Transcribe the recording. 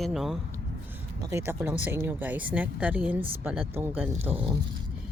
Ayan o. Pakita ko lang sa inyo, guys. Nectarines pala tong ganito.